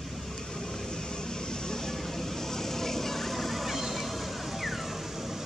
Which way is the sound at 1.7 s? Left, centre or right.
Centre.